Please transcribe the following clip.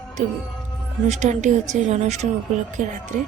তো অনুষ্ঠানটি হচ্ছে জন্মাষ্টমী উপলক্ষে রাত্রে।